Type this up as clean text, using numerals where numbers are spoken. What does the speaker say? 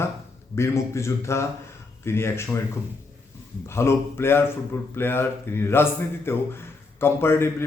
বীর মুক্তিযোদ্ধা, তিনি একসময় খুব ভালো player, football player. তিনি রাজনীতিতেও কম্পারেটিভলি।